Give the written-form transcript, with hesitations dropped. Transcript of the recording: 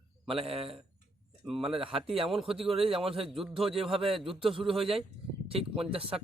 মানে মানে হাতি এমন ক্ষতি করে যেমন সেই যুদ্ধ, যেভাবে যুদ্ধ শুরু হয়ে যায়, ঠিক 50-60।